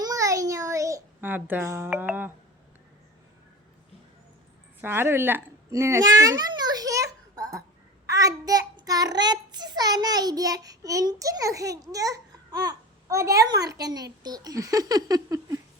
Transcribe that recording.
കഴിഞ്ഞു പോയി. അതാ, സാരമില്ല. ഇനി നെക്സ്റ്റ്. ഞാനും നുഹയും അത് കറക്റ്റ് സാധനം ഐഡിയ. എനിക്ക് നുഹയ്ക്ക് ഒരേ മാർക്ക് തന്നെ കിട്ടി.